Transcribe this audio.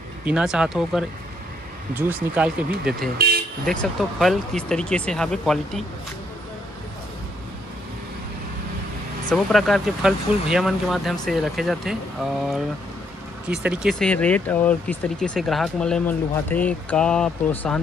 पीना चाहत हो ओकर जूस निकाल के भी देथे। देख सकते हो फल किस तरीके से हावे क्वालिटी। सबो प्रकार के फल फूल भैया मन के माध्यम से रखे जाथे और किस तरीके से रेट और किस तरीके से ग्राहक मन ल एमन लुभाथे, का प्रोत्साहन।